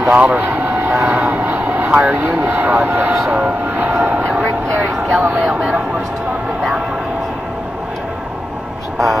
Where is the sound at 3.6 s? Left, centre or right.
Right.